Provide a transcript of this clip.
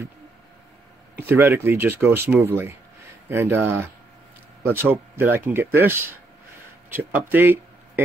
theoretically just go smoothly. And let's hope that I can get this to update.